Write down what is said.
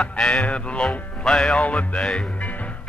Antelope play all the day.